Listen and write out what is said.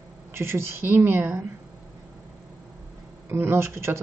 Чуть-чуть химия, немножко что-то.